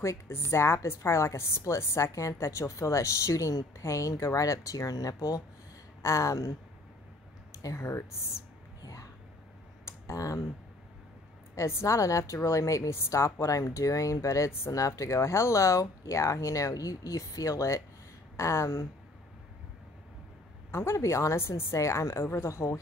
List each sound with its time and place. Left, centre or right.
0.0 s a woman's voice: left
6.0 s speech: left
7.6 s a woman's voice: left
9.8 s computer keyboard: left
11.5 s speech: left
20.7 s a woman's voice: left